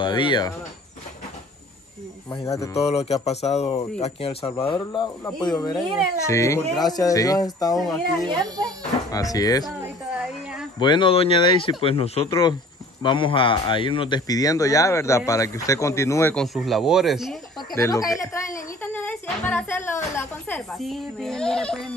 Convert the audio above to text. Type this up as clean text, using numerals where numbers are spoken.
Todavía. Imagínate todo lo que ha pasado aquí en El Salvador, lo ha podido ver ella. Sí. Por gracia de Dios está aún aquí. Así es. Bueno, doña Daisy, pues nosotros vamos a irnos despidiendo ya, ¿verdad? Para que usted continúe con sus labores. Sí, porque de lo que ahí le traen leñita, ¿no? Decía, para hacer la conserva. Sí, mire, pues.